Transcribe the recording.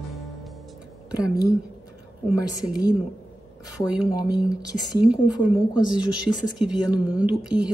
Para mim, o Marcelino foi um homem que se inconformou com as injustiças que via no mundo e